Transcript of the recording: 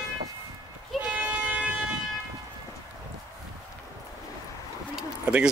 I think it's.